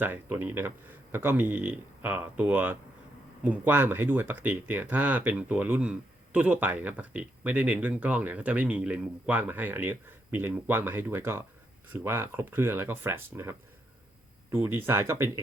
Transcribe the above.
ใจตัวนี้นะครับ แล้วก็มี ตัว มุมกว้างมาให้ด้วยปกติเนี่ยถ้าเป็นตัวรุ่นทั่วๆไปนะปกติไม่ได้เน้นเรื่องกล้องเนี่ยก็จะไม่มีเลนส์มุมกว้างมาให้ อันนี้มีเลนส์มุมกว้างมาให้ด้วยก็ถือว่าครบเครื่องแล้วก็แฟลชนะครับ ดูดีไซน์ก็เป็นเอก